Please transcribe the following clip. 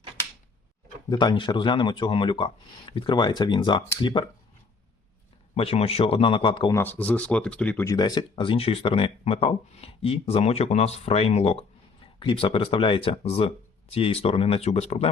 Детальніше розглянемо цього малюка. Відкривається він за фліпер. Бачимо, що одна накладка у нас з склотекстоліту G10, а з іншої сторони метал, і замочок у нас Frame Lock. Кліпса переставляється з цієї сторони на цю без проблем.